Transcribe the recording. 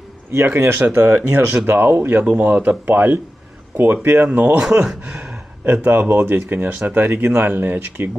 Я, конечно, это не ожидал. Я думал, это паль, копия, но это обалдеть, конечно. Это оригинальные очки.